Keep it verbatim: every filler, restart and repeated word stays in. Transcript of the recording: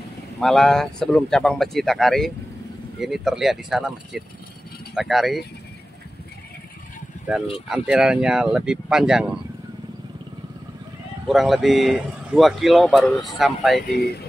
Malah sebelum cabang Masjid Takari, ini terlihat di sana Masjid Takari dan antriannya lebih panjang, kurang lebih dua kilo baru sampai di.